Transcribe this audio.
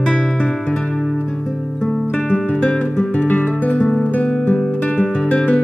(no speech)